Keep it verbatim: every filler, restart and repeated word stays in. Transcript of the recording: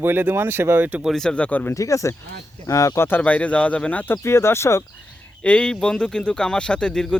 বলে দেবেন, সেভাবে একটু পরিচর্যা করবেন, ঠিক আছে? আহ, কথার বাইরে যাওয়া যাবে না। তো প্রিয় দর্শক, এই বন্ধু কিন্তু আমার সাথে দীর্ঘ।